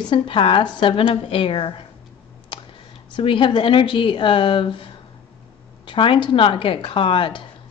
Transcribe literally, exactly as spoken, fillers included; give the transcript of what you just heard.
Recent past, Seven of Air. So we have the energy of trying to not get caught.